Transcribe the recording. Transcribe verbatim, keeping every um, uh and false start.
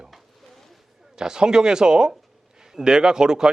자, 성경에서 내가 거룩한.